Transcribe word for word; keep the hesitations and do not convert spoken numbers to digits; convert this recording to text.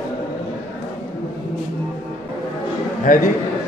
هذه.